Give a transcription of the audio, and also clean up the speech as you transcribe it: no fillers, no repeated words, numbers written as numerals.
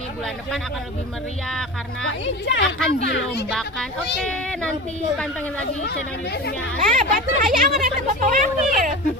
Bulan depan akan lebih meriah karena akan dilombakan. Oke, nanti pantengin lagi channel YouTube-nya. Batur hayang eta Bapak Wakil.